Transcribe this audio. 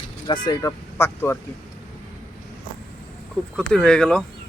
গাছে এটা পাকতো আর কি। খুব ক্ষতি হয়ে গেল।